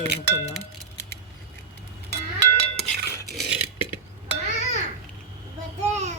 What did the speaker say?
వేయించుకుందాం.